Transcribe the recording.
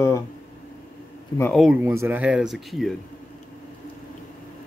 my old ones that I had as a kid.